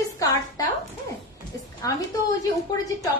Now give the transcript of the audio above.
স্কার্টটা, হ্যাঁ, আমি তো ওই যে উপরে যে টপ।